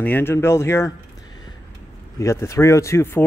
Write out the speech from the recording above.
The engine build here, we got the 302